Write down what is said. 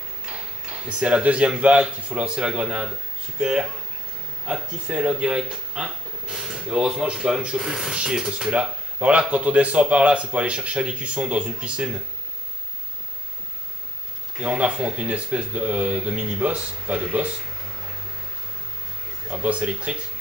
Et c'est à la deuxième vague qu'il faut lancer la grenade. Super. Un petit fait là direct. Hein. Et heureusement, j'ai quand même chopé le fichier parce que là... Alors là, quand on descend par là, c'est pour aller chercher un écusson dans une piscine. Et on affronte une espèce de mini-boss, enfin de boss. Un boss électrique.